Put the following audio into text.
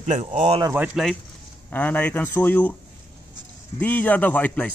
All are white fly, and I can show you these are the white flies.